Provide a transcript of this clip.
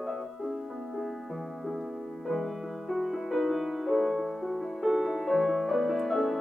(no speech)